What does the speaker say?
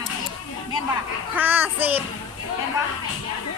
แม่นบ่ล่ะ 50 แม่นบ่